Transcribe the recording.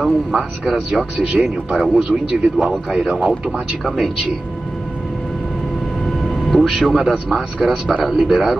Máscaras de oxigênio para uso individual cairão automaticamente. Puxe uma das máscaras para liberar.